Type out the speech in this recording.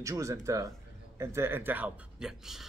Jews and to help. Yeah.